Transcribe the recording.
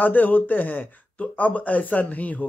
होते हैं, तो अब ऐसा नहीं होगा।